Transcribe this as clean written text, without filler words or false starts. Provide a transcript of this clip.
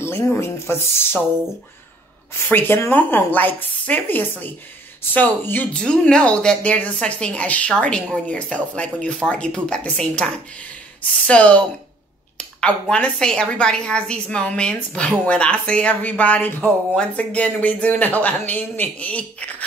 Lingering for so freaking long. Like, seriously. So you do know that there's a such thing as sharding on yourself. Like when you fart, you poop at the same time. So I want to say everybody has these moments, but when I say everybody, but once again, we do know I mean me.